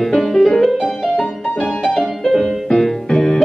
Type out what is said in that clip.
(no speech)